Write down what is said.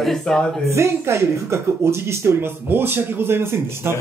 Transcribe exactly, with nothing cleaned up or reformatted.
前回より深くお辞儀しております。申し訳ございませんでした。